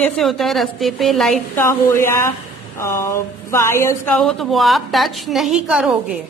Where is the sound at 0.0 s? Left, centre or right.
Centre.